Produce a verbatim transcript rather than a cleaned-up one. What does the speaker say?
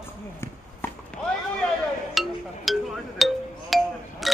아이고야.